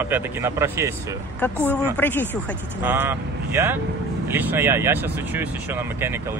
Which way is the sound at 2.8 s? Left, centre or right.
Centre.